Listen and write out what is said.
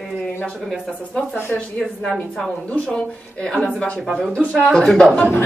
Naszego miasta Sosnowca też jest z nami całą duszą, a nazywa się Paweł Dusza. To tym bardziej.